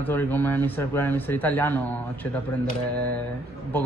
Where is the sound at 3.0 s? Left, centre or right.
Centre.